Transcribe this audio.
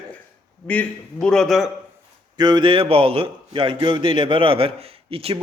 Bir burada gövdeye bağlı, yani gövdeyle beraber iki.